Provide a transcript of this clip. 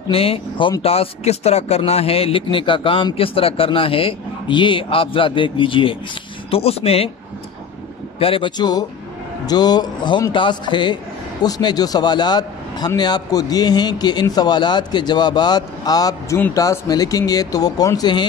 ने home task किस तरह करना है, लिखने का काम किस तरह करना है, ये आप ज़रा देख लीजिए। तो उसमें प्यारे बच्चों, जो होम टास्क है उसमें जो सवालात हमने आपको दिए हैं कि इन सवालात के जवाबात आप जून टास्क में लिखेंगे, तो वो कौन से हैं?